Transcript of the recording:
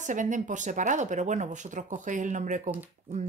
Se venden por separado, pero bueno, vosotros cogéis el nombre con